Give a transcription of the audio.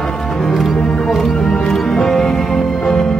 เธอเป็นคนดี